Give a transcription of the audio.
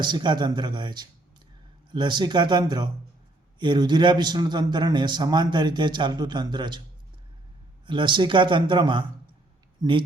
લસિકા તંત્ર કહે છે. લસિકા તંત્ર એ રુધિરાભિસરણ તંત્રને સમાંતર રીતે ચાલતું તંત્ર છે. લસિકા તંત્રમાં.